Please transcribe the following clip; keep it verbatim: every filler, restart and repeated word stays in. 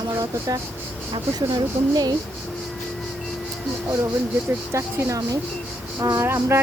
আমার অতটা আকর্ষণ ওরকম নেই, ওরকম যেতে চাচ্ছি না আমি। আর আমরা।